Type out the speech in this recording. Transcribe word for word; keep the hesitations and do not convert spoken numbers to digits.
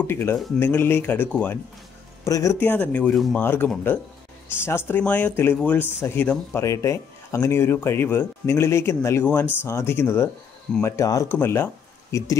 കുട്ടികൾ നിങ്ങളിലേക്ക് അടുക്കുവാൻ പ്രകൃത്യാ തന്നെ ഒരു മാർഗമുണ്ട്. ശാസ്ത്രീയമായ തെളിവുകൾ സഹിതം പറയട്ടെ, അങ്ങനെയൊരു കഴിവ് നിങ്ങളിലേക്ക് നൽകുവാൻ സാധിക്കുന്നത് മറ്റാർക്കുമല്ല, ഇത്തിരി.